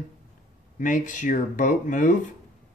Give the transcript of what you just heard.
Makes your boat move.